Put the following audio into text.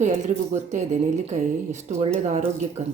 ಎಲ್ರಿಗೂ ಗೊತ್ತೇ ಇದೆ ನೆಲ್ಲಿಕಾಯಿ ಎಷ್ಟು ಒಳ್ಳೆಯದು ಆರೋಗ್ಯಕ್ಕಂತ.